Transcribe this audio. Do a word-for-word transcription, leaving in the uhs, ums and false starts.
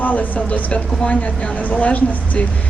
До святкування Дня Незалежності.